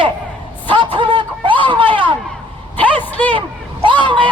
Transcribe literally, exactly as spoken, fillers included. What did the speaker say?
Satılık olmayan, teslim olmayan.